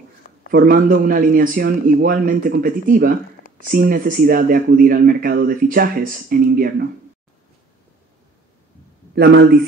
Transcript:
formando una alineación igualmente competitiva sin necesidad de acudir al mercado de fichajes en invierno. La maldición.